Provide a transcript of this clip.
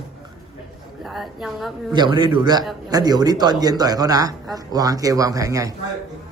ยังครับ ยังไม่ได้ดูด้วย ครับ แล้วเดี๋ยววันนี้ตอนเย็นต่อยเขานะ ครับ วางเกมวางแผนไง